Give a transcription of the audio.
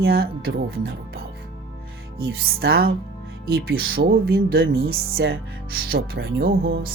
Дров нарубав. І встав, і пішов він до місця, що про нього.